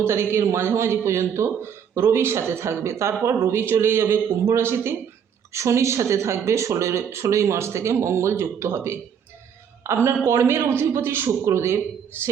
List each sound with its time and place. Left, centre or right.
0.0 s speech: right